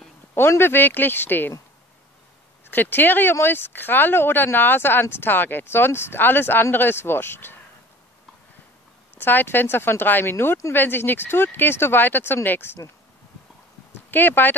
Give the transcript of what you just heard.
Unbeweglich stehen. Das Kriterium ist Kralle oder Nase ans Target, sonst alles andere ist wurscht. Zeitfenster von 3 Minuten. Wenn sich nichts tut, gehst du weiter zum nächsten. Geh weiter.